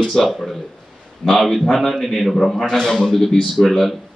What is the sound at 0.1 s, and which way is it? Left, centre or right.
Speech, centre.